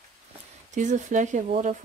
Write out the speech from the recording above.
Diese Fläche wurde